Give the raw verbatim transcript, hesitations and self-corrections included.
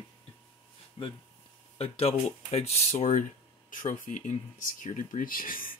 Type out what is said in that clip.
The a double-edged sword trophy in Security Breach.